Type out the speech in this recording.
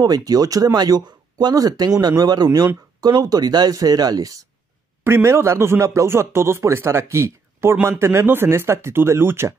28 de mayo, cuando se tenga una nueva reunión con autoridades federales. Primero, darnos un aplauso a todos por estar aquí, por mantenernos en esta actitud de lucha.